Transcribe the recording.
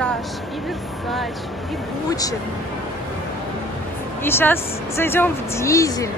И Versace, и Gucci. И сейчас зайдем в Дизель.